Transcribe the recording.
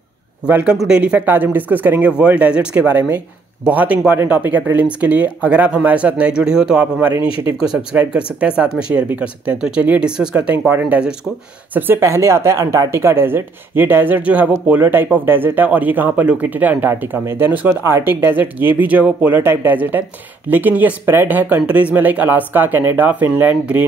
Welcome to daily fact. आज हम discuss करेंगे वर्ल्ड डेजर्ट्स के बारे में। बहुत इंपॉर्टेंट टॉपिक है प्रीलिम्स के लिए। अगर आप हमारे साथ नए जुड़े हो तो आप हमारे इनिशिएटिव को सब्सक्राइब कर सकते हैं, साथ में शेयर भी कर सकते हैं। तो चलिए डिस्कस करते हैं इंपॉर्टेंट डेजर्ट्स को। सबसे पहले आता है अंटार्कटिका डेजर्ट। ये डेजर्ट जो है वो polar type of desert है और ये कहाँ पर लोकेटेड है? अंटार्कटिका में। Then उसके बाद आर्टिक डेजर्ट, ये भी जो है वो polar type desert है, लेकिन ये स्प्रेड है कंट्रीज में like Alaska, Canada, Finland,